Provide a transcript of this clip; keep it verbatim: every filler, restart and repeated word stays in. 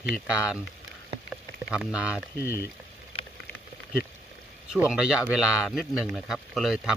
ธีการ ทำนาที่ ผิด ช่วงระยะเวลานิดหนึ่งนะครับ ก็เลยทำ